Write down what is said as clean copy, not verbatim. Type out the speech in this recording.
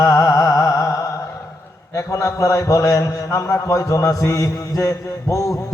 এখন আপনারাই বলেন, আমরা কয়জন আছি যে বউ?